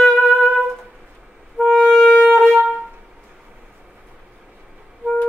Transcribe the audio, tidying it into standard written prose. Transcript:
(no speech)